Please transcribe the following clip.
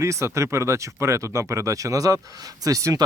Коліса, три передачі вперед, одна передача назад. Це Сінтай.